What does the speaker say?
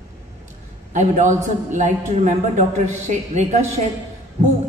I would also like to remember Dr. Rekha Sheth, who